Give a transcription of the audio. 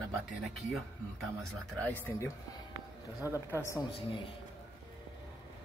Tá batendo aqui, ó, não tá mais lá atrás, entendeu? Então essa adaptaçãozinha aí.